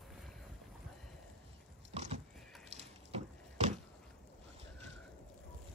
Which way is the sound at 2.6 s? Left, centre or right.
Right.